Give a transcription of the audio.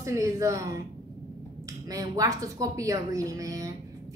Is man, watch the Scorpio reading, man.